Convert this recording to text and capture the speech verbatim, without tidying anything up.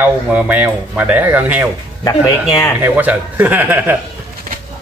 Mà mèo mà đẻ con heo. Đặc biệt nha. Heo có sừng.